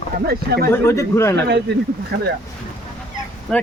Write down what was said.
ওই দিক ঘুরায় না।